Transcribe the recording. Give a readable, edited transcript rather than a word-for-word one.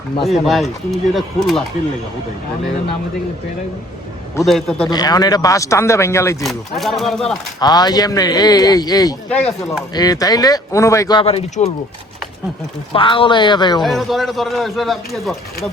এই ভাই, তুমি যে এটা খুললা কেন লেগা হুদাই তাহলে? হুদাই তো। এখন এটা বাস টান দে ভেঙ্গা লাইতে হইব। দাঁড়া দাঁড়া দাঁড়া। হ্যাঁ, এমনি এই এই এই। ঠিক আছে, লও। এই তাইলে অনু ভাই কয় আবার এটি চলবো, পাগল হয়ে গেছে অনু। এটা ধর, এটা ধর, এটা ইয়ে ধর, এটা।